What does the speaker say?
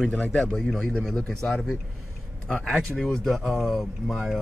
Anything like that, but you know, he let me look inside of it. Actually, it was the my.